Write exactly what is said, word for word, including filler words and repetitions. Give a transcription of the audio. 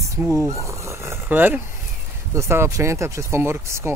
Smuchler została przejęta przez Pomorską.